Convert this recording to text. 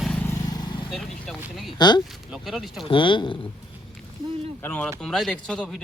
লোকেরও ডিস্টার্ব হচ্ছে নাকি? হ্যাঁ। লোকেরও ডিস্টার্ব হচ্ছে। হ্যাঁ। কারণ ওরা তোমরাই দেখছো তো ভিডিও।